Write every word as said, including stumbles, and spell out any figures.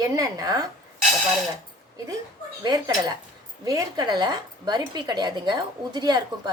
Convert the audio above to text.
என்னன்னா, இதை பாருங்கள், இது வேர்க்கடலை. வேர்க்கடலை பருப்பி கிடையாதுங்க, உதிரியாக இருக்கும்.